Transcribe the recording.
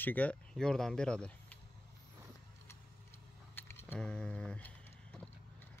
Ishiga yordam beradi.